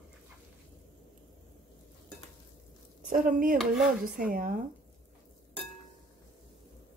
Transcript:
썰은 미역을 넣어주세요.